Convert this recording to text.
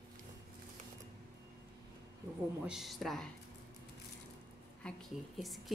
Eu vou mostrar aqui. Esse aqui.